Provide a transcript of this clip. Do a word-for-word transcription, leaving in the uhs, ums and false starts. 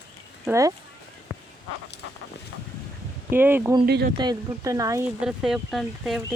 ಲೇ ಏ, ಗುಂಡಿ ಜೊತೆ ಇದ್ಬಿಟ್ಟು ನಾಯಿ ಇದ್ರೆ ಸೇಫ್ಟ್ ಅಂತ ಸೇಫ್ಟಿ.